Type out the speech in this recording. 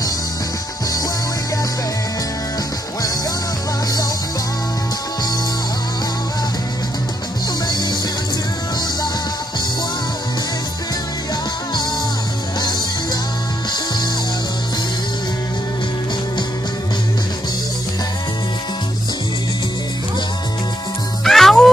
When we get there, we're gonna fly so far. Making sure to love what we experience.